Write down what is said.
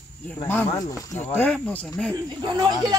Y hermano, y usted no se mete. Yo no, yo.